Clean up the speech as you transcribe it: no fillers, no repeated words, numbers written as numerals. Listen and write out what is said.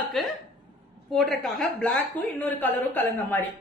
போடுறதுக்காக பிளாக்கும் இன்னொரு கலரும் கலந்த மாதிரி.